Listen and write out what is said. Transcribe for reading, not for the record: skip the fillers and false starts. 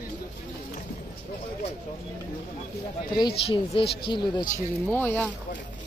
3,50 kg de cirimoia.